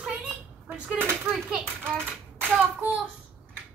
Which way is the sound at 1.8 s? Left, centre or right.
Right.